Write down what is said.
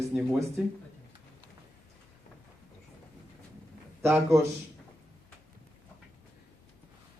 Гості. Також.